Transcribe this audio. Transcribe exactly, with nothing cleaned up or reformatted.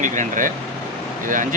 Grinder. இது அஞ்சு.